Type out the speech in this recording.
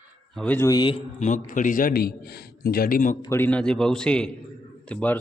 હવે જોઈએ મગફળી જાડી. જાડી મગફળીના જે ભાવ છે તે 12.